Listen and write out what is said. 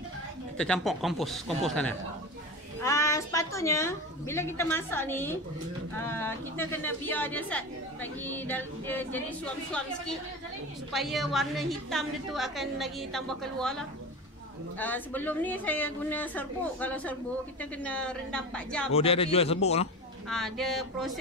Kita campur kompos sana. Sepatutnya bila kita masak ni, kita kena biar dia sat bagi dia jadi suam-suam sikit supaya warna hitam dia tu akan lagi tambah keluar lah. Sebelum ni saya guna serbuk. Kalau serbuk kita kena rendam 4 jam. Oh, dia ada jual serbuk lah. Dia proses.